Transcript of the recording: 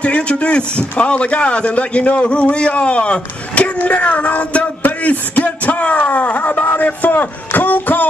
To introduce all the guys and let you know who we are. Getting down on the bass guitar. How about it for Coco?